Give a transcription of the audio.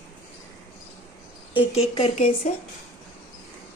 एक एक करके इसे।